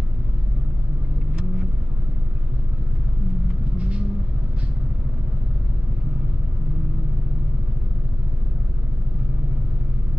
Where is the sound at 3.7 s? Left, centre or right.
Right.